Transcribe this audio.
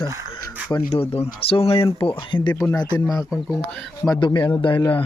Juan Dodong. So ngayon po, hindi po natin makakon kung madumi ano dahil.